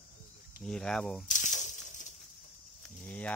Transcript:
นี่แหละครับผม นี่